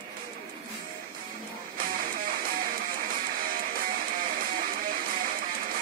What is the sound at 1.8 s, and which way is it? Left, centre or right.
Music, right.